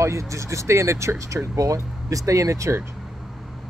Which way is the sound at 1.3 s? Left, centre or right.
Right.